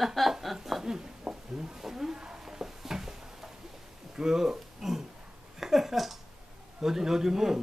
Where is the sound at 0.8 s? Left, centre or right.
Centre.